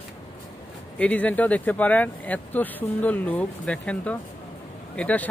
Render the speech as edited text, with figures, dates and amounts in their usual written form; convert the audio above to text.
এই ডিজাইনটাও দেখতে পারেন, এত সুন্দর লুক দেখেন তো। এটা।